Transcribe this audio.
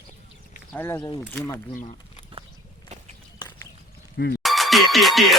હાલે જવું ધીમા ધીમા.